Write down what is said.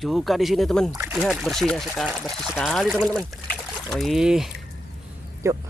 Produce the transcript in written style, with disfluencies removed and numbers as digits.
Juga di sini teman. Lihat bersihnya bersih sekali teman-teman. Wih. Yuk.